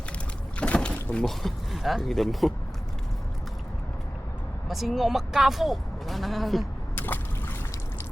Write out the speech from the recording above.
Damo. Ha? Damo. Masingo makafu. Wala na.